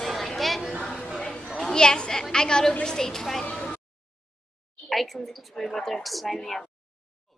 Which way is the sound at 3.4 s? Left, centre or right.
Left.